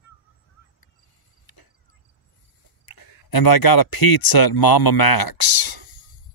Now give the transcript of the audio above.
And I got a pizza at Mama Mac's.